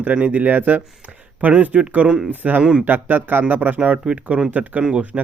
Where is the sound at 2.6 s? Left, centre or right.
Centre.